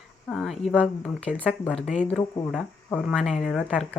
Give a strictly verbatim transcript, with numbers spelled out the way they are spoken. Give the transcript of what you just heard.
ಇವಾಗ ಕೆಲ್ಸಕ್ಕೆ ಬರದೇ ಇದ್ದರೂ ಕೂಡ ಅವ್ರ ಮನೆಯಲ್ಲಿರೋ ತರಕಾರಿ.